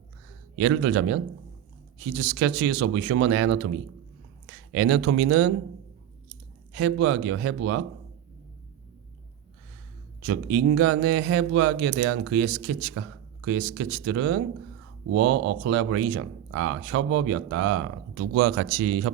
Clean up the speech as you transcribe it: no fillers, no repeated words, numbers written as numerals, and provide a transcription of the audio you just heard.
예를 들자면 his sketches of human anatomy. Anatomy는 해부학이에요. 해부학. 즉 인간의 해부학에 대한 그의 스케치들은 were a collaboration. 아, 협업이었다. 누구와 같이 협